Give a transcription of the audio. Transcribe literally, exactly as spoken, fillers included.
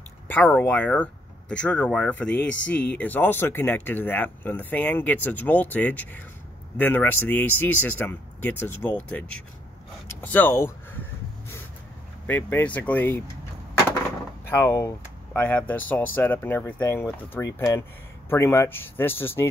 Power wire, the trigger wire for the A C, is also connected to that. When the fan gets its voltage, then the rest of the A C system gets its voltage. So, basically, how I have this all set up and everything with the three pin, pretty much this just needs